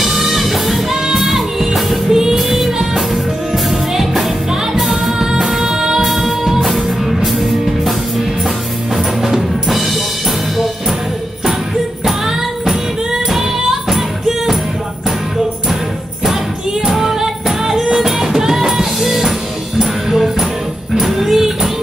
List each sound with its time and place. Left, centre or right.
0.0 s music: centre
2.0 s music: centre
2.3 s music: centre
5.8 s music: centre
6.0 s music: centre
8.9 s music: centre
12.0 s music: centre
14.2 s music: centre
16.9 s music: centre